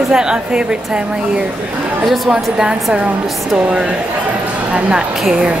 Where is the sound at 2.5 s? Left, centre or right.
Centre.